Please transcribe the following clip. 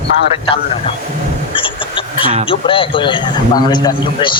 บางระจันนะครับ ครับ ยุคแรกเลยนะบางระจันยุคแรก